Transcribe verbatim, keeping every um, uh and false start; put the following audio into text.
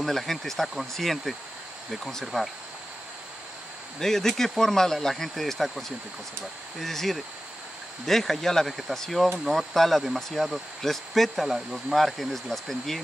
Donde la gente está consciente de conservar. ¿De, de qué forma la, la gente está consciente de conservar? Es decir, deja ya la vegetación, no tala demasiado, respeta la, los márgenes de las pendientes.